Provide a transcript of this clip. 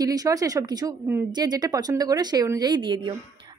Chilli sauce, এসব কিছু যে যেটা পছন্দ করে সেই অনুযায়ী দিয়ে দিও।